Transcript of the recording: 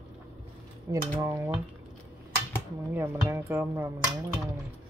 Nhìn ngon quá. Bây giờ mình ăn cơm rồi mình không có ăn.